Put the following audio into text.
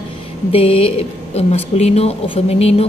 de masculino o femenino.